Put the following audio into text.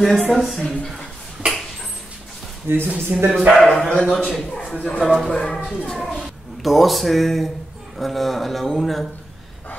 Fiestas y es suficiente luz para trabajar de noche. Entonces yo trabajo de noche y ya. 12, a la 1.